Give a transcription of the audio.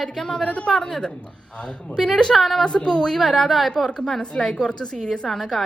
ആയിരിക്കാം അവരത് പറഞ്ഞത്. പിന്നീട് ഷാനവാസ് പോയി വരാതായപ്പോൾ അവർക്ക് മനസ്സിലായി കുറച്ച് സീരിയസ് ആണ്.